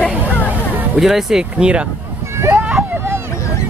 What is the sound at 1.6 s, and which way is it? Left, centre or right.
Speech, centre.